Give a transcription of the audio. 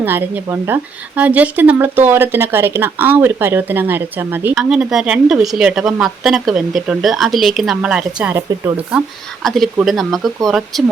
അരഞ്ഞു പോണ്ട, ജസ്റ്റ് നമ്മൾ തോരത്തിനൊക്കെ അരയ്ക്കണ ആ ഒരു പരുവത്തിനങ്ങ് അരച്ചാൽ മതി. അങ്ങനെ 2 വിസിൽ കേട്ടപ്പോൾ മത്തനൊക്കെ വെന്തിട്ടുണ്ട്. അതിലേക്ക് നമ്മൾ അരച്ച അരപ്പിട്ട് കൊടുക്കാം. അതിൽ കൂടി നമുക്ക് കുറച്ച്